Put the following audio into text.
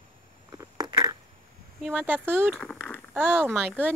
You want that food? Oh my goodness.